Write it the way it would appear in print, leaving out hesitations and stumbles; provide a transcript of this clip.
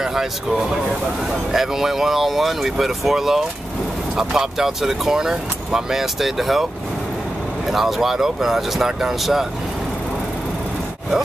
In high school, Evan went one-on-one. We put a 4-low. I popped out to the corner. My man stayed to help, and I was wide open. I just knocked down the shot. That was